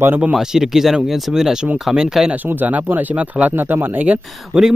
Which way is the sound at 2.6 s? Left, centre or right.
Right.